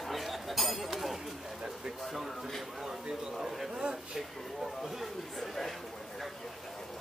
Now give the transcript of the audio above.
And that big cylinder. 3 or 4 people. Take the water.